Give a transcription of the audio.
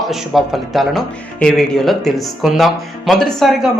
అశుభ ఫలితాలను ఈ వీడియోలో తెలుసుకుందాం. మొదటిసారిగా